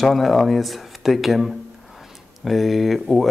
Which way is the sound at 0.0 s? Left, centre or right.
Centre.